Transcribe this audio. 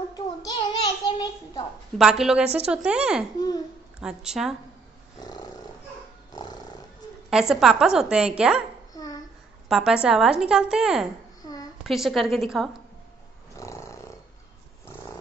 सोते हैं ना, ऐसे मैं सोता हूँ। बाकी लोग ऐसे सोते हैं? अच्छा, ऐसे पापा सोते हैं क्या? हाँ। पापा ऐसे आवाज निकालते हैं? हाँ। फिर से करके दिखाओ।